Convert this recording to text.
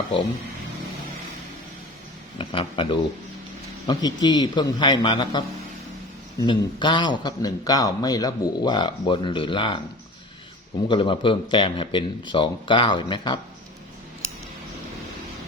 ผม นะครับ มาดู น้องจีจี้เพิ่งให้มานะครับ19ครับ19ไม่ระบุว่าบนหรือล่าง ผมก็เลยมาเพิ่มแต้มให้เป็น29เห็นไหมครับ